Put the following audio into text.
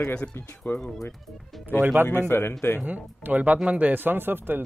Ese pinche juego, güey. O el Batman diferente. O el Batman de Sunsoft, el